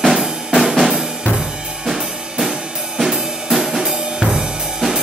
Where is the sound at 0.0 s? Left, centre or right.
Centre.